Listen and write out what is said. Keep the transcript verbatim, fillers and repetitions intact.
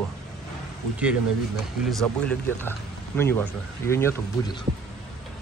Утеряно видно. Или забыли где-то. Ну, неважно. Ее нету, будет.